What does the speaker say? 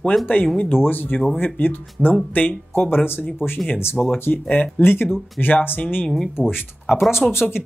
51,12, de novo repito, não tem cobrança de imposto de renda. Esse valor aqui é líquido, já sem nenhum imposto. A próxima opção que